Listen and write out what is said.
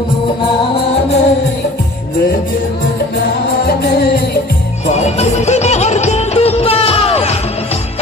मस्ती में और दिल डूबा।